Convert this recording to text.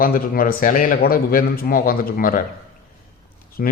உட்காந்துட்டு இருக்க மாட்டார். சிலையில கூட குபேந்திரன் சும்மா உட்காந்துட்டு இருக்க மாட்டார்.